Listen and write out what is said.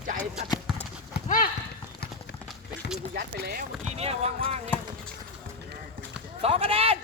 ใจสัตว์ เป็นกูกูยัดไปแล้วเมื่อกี้เนี่ยว่างๆเนี่ย2 คะแนน